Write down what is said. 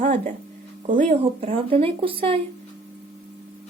Гада, коли його правда най кусає.